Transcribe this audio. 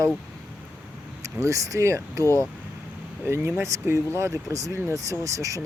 Листи до німецької влади про звільнення цього.